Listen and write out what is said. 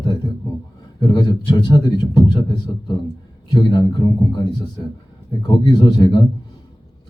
받아야 되고 여러 가지 절차들이 좀 복잡했었던 기억이 나는 그런 공간이 있었어요. 근데 거기서 제가